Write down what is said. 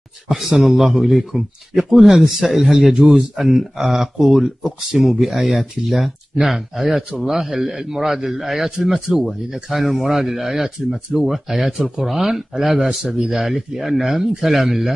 أحسن الله إليكم. يقول هذا السائل: هل يجوز أن أقول أقسم بآيات الله؟ نعم، آيات الله المراد الآيات المتلوة، إذا كان المراد الآيات المتلوة آيات القرآن فلا بأس بذلك لأنها من كلام الله.